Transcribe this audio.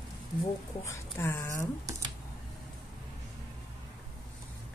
Vou cortar.